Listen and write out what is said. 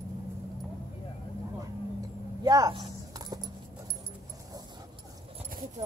Yes.